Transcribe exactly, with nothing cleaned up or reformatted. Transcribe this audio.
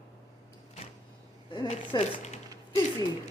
And it says fizzy.